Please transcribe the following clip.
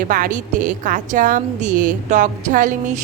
বাড়িতে কাঁচা আম দিয়ে টক ঝাল।